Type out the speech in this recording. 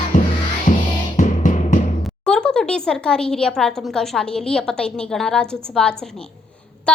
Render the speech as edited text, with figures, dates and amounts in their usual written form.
ಕುರುಬದೊಡ್ಡಿ ಸರ್ಕಾರಿ ಹಿರಿಯ ಪ್ರಾಥಮಿಕ ಶಾಲೆಯಲ್ಲಿ 75ನೇ ಗಣರಾಜ್ಯೋತ್ಸವ ಆಚರಣೆ.